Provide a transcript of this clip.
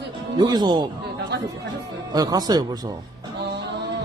여기서 네, 나가셨어요. 아, 갔어요 벌써. 아.